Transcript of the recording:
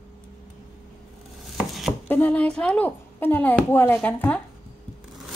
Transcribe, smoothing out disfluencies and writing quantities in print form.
เป็นอะไรคะลูก เป็นอะไรกลัวอะไรกันคะ?